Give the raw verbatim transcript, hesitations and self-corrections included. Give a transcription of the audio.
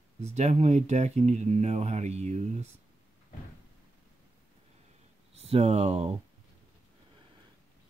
It's definitely a deck you need to know how to use. So,